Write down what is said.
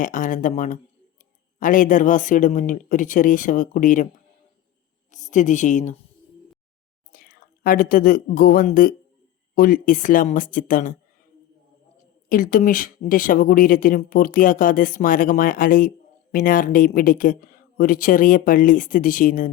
ആനന്ദമാണ്. അലൈ ദർവാസയുടെ മുന്നിൽ ഒരു ചെറിയ ശവകുടീരം സ്ഥിതി ചെയ്യുന്നു. അടുത്തത് ഗോവന്ത് ഉൽ ഇസ്ലാം മസ്ജിദാണ്. ഇൽത്തുമിഷിന്റെ ശവകുടീരത്തിനും പൂർത്തിയാക്കാതെ സ്മാരകമായ അലൈ മിനാറിന്റെയും ഇടയ്ക്ക് ഒരു ചെറിയ പള്ളി സ്ഥിതി ചെയ്യുന്നുണ്ട്.